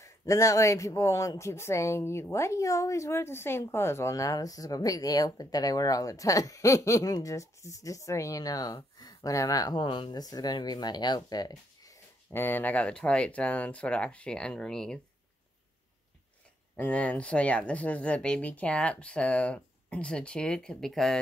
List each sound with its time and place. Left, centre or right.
0.0 s speech: left
4.1 s speech: left
12.3 s speech: left; by 15.0 s centre
16.7 s speech: left; by 21.2 s centre